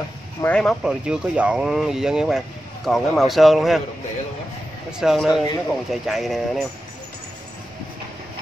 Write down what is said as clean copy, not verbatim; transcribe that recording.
Máy móc rồi chưa có dọn gì nha các bạn. Còn cái màu sơn luôn ha. Cái sơn nó còn chạy chạy nè anh em.